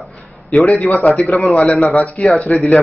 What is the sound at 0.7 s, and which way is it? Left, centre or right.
Speech, left.